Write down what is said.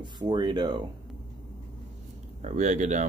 480. All right, we gotta go down.